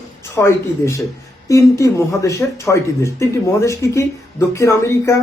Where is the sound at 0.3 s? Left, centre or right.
Centre.